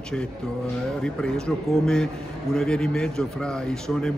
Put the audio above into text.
Concetto ripreso come una via di mezzo fra il Sonne.